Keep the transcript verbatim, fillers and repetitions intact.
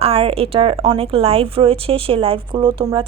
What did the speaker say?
আর এটার অনেক লাইভ রয়েছে, সেই লাইভগুলো তোমরা।